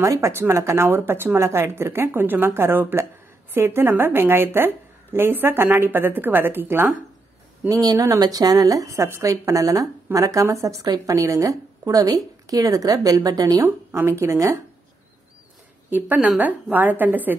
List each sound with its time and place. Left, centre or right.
0.0 s a woman's voice: right
7.6 s a woman's voice: right
9.5 s a woman's voice: right
12.4 s speech: right
13.6 s speech: right
15.9 s a woman's voice: right